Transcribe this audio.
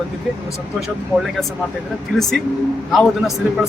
ಬಂದಿದ್ವಿ. ನೀವು ಸಂತೋಷ, ತುಂಬ ಒಳ್ಳೆ ಕೆಲಸ ಮಾಡ್ತಾ ಇದ್ದಾರೆ, ತಿಳಿಸಿ ನಾವು ಅದನ್ನು ಸರಿಪಡಿಸ್.